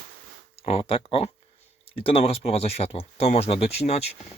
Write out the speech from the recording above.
O, tak, o. I to nam rozprowadza światło. To można docinać.